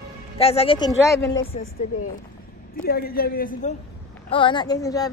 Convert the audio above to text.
Guys, I'm getting driving lessons today. Today I get driving lessons though? Oh, I'm not getting driving.